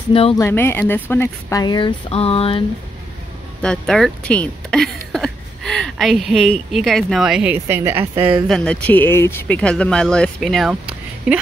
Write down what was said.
No limit, and this one expires on the 13th. I hate, you guys know I hate saying the S's and the TH because of my lisp, you know. You know.